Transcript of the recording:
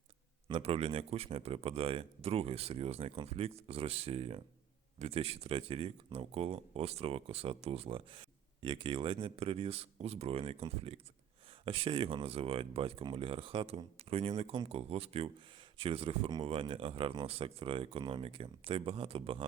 На правління Кучми припадає другий серйозний конфлікт з Росією 2003 рік навколо острова Коса Тузла, який ледь не переріс у збройний конфлікт. А ще його називають батьком олігархату, руйнівником колгоспів через реформування аграрного сектора економіки та й багато-багато.